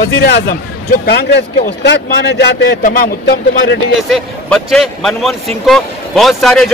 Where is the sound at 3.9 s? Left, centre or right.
Centre.